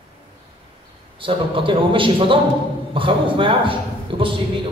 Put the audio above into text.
ساب القطيع ومشي فضل مخروف ما يعرفش، يبص يمين.